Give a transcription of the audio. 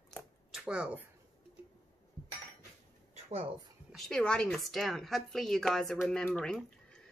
12. 12. I should be writing this down. Hopefully you guys are remembering.